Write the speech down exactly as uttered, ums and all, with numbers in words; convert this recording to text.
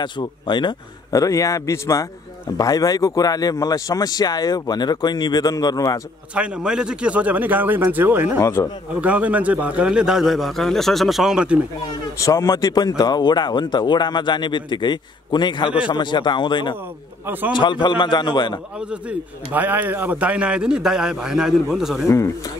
छु होइन, र यहाँ बिचमा भाइ भाइको कुराले मलाई समस्या आयो भनेर कोही निवेदन गर्नु भएको छ? छैन। मैले चाहिँ के सोचेँ भने गाउँकै मान्छे हो होइन, हजुर, अब गाउँकै मान्छे भएको कारणले, दाजुभाइ भएको कारणले सकेसम्म सहमतिमै। सहमति पनि त ओडा हो नि त, ओडामा जाने बित्तिकै कुनै खालको समस्या त आउँदैन, छलफलमा जानु भएन। अब जस्तै भाइ आए, अब दाइ नआइदिने, दाइ आए भाइ नआइदिनु भयो नि त सर।